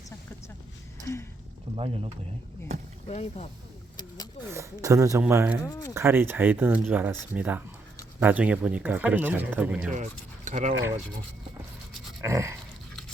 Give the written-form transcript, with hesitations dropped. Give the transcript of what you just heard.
그쵸. 좀 말려놓고요. 고양이 밥. 저는 정말 칼이 잘 드는 줄 알았습니다. 나중에 보니까 그렇지 칼이 너무 잘 않더군요. 갈아와가지고.